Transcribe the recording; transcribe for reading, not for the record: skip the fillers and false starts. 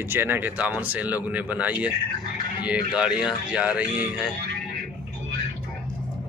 China के तआवुन से इन लोगों ने बनाई है। ये गाड़ियाँ जा रही हैं।